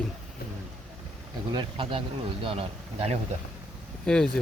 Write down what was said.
এগুলোর সাদাগুলো অনর গানে হতো। এই যে।